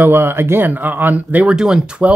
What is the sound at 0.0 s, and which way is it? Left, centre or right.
Speech, right.